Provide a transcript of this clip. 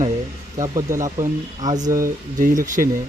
आहे त्याबद्दल आपण आज जे इलेक्शन आहे.